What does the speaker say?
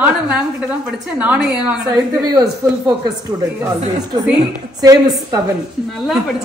நானும் மேம் கிட்ட தான் படிச்சேன். நானும் ஏன் வாங்கினேன். Saindhavi was full focus student always to be same as Tamil. நல்லா படிச்சேன்.